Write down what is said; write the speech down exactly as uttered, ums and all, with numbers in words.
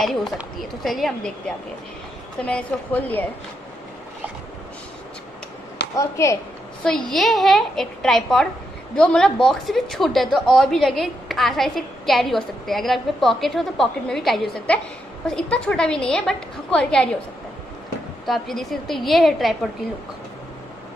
Carry हो सकती है। तो चलिए हम देखते हैं आगे। तो मैंने इसको खोल लिया है। ओके, सो ये है एक ट्राइपॉड जो मतलब बॉक्स भी छोटा है तो और भी जगह आसानी से कैरी हो सकते हैं। अगर आपके पॉकेट हो तो पॉकेट में भी कैरी हो सकता है, बस इतना छोटा भी नहीं है बट कैरी हो सकता है। तो आप ये देख सकते हो, ये है ट्राइपॉड की लुक।